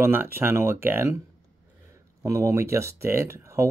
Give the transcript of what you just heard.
On that channel again, on the one we just did, hold.